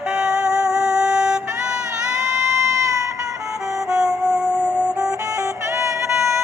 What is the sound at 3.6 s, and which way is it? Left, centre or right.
Music, right.